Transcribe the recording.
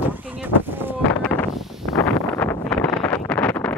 Walking it before. Maybe I anchored it.